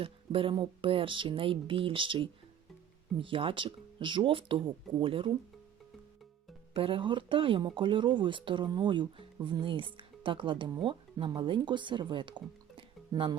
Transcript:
Беремо перший найбільший м'ячик жовтого кольору, перегортаємо кольоровою стороною вниз та кладемо на маленьку серветку.